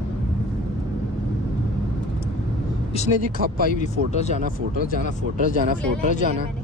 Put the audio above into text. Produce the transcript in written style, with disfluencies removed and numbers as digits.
इसने जी खप आई हुई, फोटोज जाना, फोटोज जाना, फोटोज जाना, फोटोज जाना।